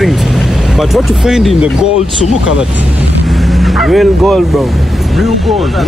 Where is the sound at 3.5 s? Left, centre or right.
Centre.